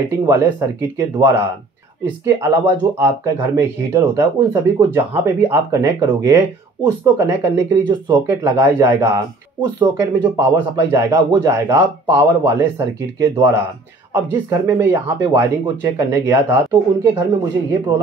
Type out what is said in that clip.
Lighting वाले circuit के द्वारा। इसके अलावा जो आपका घर में हीटर होता है उन सभी को जहां पे भी आप कनेक्ट करोगे उसको कनेक्ट करने के लिए जो सॉकेट लगाया जाएगा उस सॉकेट में जो पावर सप्लाई जाएगा वो जाएगा पावर वाले सर्किट के द्वारा। अब जिस घर में मैं यहाँ पे वायरिंग को चेक करने गया था तो उनके घर में मुझे ये प्रॉब्लम।